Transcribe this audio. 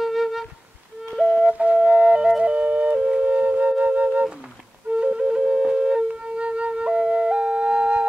(no speech)